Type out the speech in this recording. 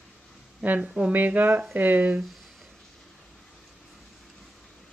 And omega is